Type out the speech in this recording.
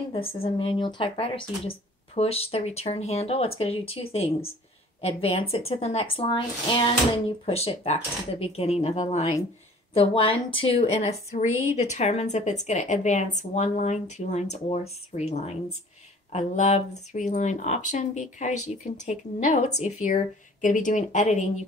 This is a manual typewriter, so you just push the return handle. It's going to do two things. Advance it to the next line, and then you push it back to the beginning of a line. The 1, 2, and a 3 determines if it's going to advance one line, two lines, or three lines. I love the three-line option because you can take notes if you're going to be doing editing. You